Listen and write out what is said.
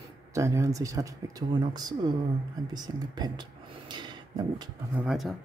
Da in der Hinsicht hat Victorinox ein bisschen gepennt. Na gut, machen wir weiter.